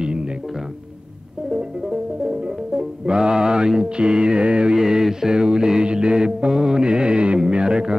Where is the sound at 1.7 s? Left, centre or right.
Centre.